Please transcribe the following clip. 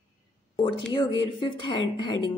Fourth ये हो गई। Fifth heading.